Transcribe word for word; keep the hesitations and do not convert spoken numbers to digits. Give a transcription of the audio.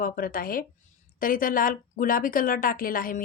वापरत आहे. तर इथं लाल गुलाबी कलर टाकलेला आहे मी.